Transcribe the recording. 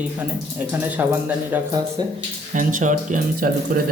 এখানে সাবানদানি রাখা আছে। হ্যান্ড শাওয়ারটি আমি চালু করে।